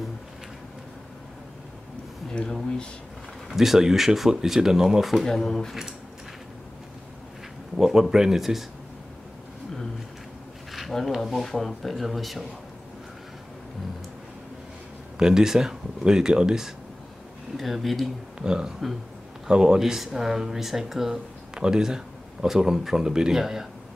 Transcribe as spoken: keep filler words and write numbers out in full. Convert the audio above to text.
Yellowish. This are usual food. Is it the normal food? Yeah, normal food. What what brand is this? Mm. I don't know, I bought from Pet Lover shop. Mm. Then this, eh? Where you get all this? The bedding. Uh, Mm. How about all this? This um recycle. All this, eh? Also from, from the bedding? Yeah, yeah.